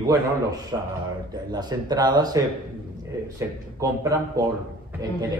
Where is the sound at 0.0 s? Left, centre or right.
Centre.